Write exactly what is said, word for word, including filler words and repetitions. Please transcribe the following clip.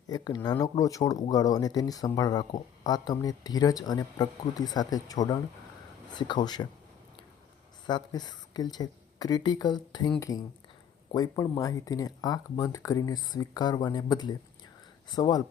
એક નાનકડો છોડ ઉગાડો અને તેની સંભાળ રાખો. આ તમને ધીરજ અને પ્રકૃતિ સાથે જોડાણ શીખવશે. સાતમી સ્કિલ છે ક્રિટિકલ થિંકિંગ. કોઈપણ માહિતીને આંખ બંધ કરીને સ્વીકારવાને બદલે સવાલ.